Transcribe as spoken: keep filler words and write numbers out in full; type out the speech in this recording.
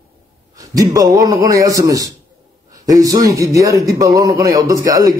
Dib baa loo noqonayaa, samayso heesooyinkii diyaari, dib baa loo noqonaya oo dadka alla.